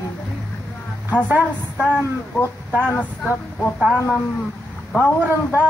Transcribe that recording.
Қазақстан оттан ыстық отаным, бауырыңда.